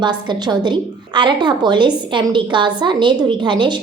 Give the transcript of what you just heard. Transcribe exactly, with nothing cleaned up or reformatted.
Bhaskar Chowdary, Arata police MD Kaza, Neduri Ganesh.